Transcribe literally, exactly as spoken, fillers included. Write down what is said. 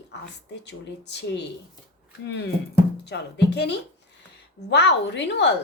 আসতে চলেছে? হুম, চলো দেখে নি। Wow, renewal.